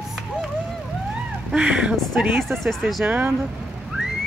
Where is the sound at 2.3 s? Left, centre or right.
Right.